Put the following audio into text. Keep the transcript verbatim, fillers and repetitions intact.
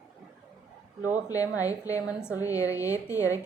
Low flame, high ஃப்ளேமுன்னு சொல்லி ஏற்றி இறக்கி.